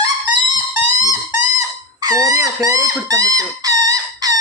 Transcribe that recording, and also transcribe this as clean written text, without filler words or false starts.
കേറിയോ? കേറിയ പിടുത്തം വിട്ടു.